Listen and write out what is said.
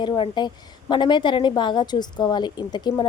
అంటే మనమే తనని బాగా చూసుకోవాలి. ఇంతకీ మన.